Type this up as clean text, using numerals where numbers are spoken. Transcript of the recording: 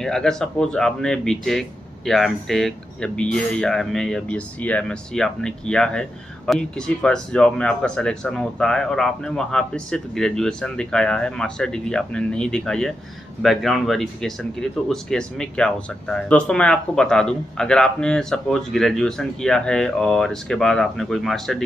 अगर सपोज आपने बीटेक या एमटेक या बीए या एमए या बीएससी या एमएससी आपने किया है और किसी फर्स्ट जॉब में आपका सिलेक्शन होता है और आपने वहाँ पे सिर्फ ग्रेजुएशन दिखाया है, मास्टर डिग्री आपने नहीं दिखाई है बैकग्राउंड वेरिफिकेशन के लिए, तो उस केस में क्या हो सकता है? दोस्तों मैं आपको बता दूं, अगर आपने सपोज ग्रेजुएशन किया है और इसके बाद आपने कोई मास्टर